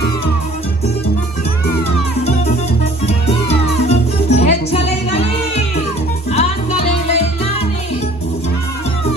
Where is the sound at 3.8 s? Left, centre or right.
Centre.